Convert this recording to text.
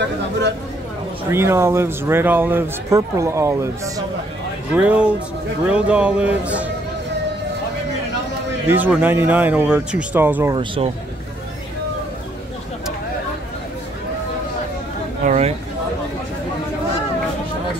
Green olives, red olives, purple olives, grilled olives. These were 99 over two stalls over, so. All right.